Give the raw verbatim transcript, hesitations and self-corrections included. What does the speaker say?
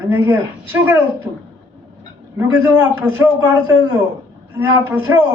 અને કે શું કરો તું? મેં કીધું, આ પથરો કાઢતો હતો અને આ પથરો.